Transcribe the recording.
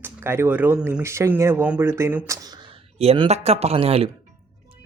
കാര്യം ഓരോ നിമിഷം ഇങ്ങനെ പോകുമ്പോഴത്തേനും എന്തൊക്കെ പറഞ്ഞാലും.